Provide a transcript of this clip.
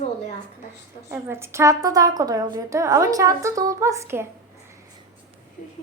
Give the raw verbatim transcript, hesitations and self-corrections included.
Oluyor arkadaşlar. Evet, kağıtta daha kolay oluyordu ama kağıtta da olmaz ki.